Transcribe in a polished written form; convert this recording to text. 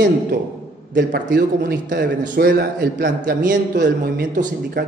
Del Partido Comunista de Venezuela, el planteamiento del movimiento sindical.